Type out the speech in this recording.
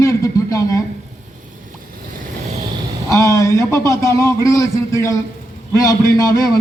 எடுத்துட்டு இருக்காங்க. எப்ப பார்த்தாலும் விடுதலை சிறுத்தைகள் அப்படின்னாவே.